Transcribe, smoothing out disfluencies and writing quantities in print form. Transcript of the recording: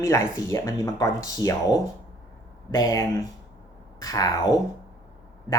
มีหลายสีอ่ะมันมีมังกรเขียว แดง ขาว